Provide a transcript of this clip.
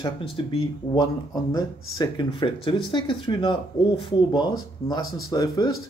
Happens to be 1 on the second fret. So let's take it through now all 4 bars, nice and slow first.